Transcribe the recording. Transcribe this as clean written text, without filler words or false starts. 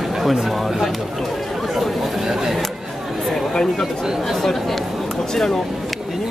こういうのもあるよと。わかりにくかったです。こちらの。